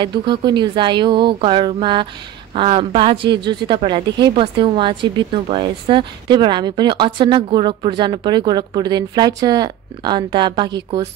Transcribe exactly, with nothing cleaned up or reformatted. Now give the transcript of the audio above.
दुःखको न्युज आयो हो, घरमा बाजे जो चाहिँ तपाईँहरूलाई देखाइबस्थ्यो उहाँ चाहिँ बित्नु भएछ। त्यही भएर हामी पनि अचानक गोरखपुर जानु पऱ्यो। गोरखपुरदेखि फ्लाइट छ, अन्त बाँकीको।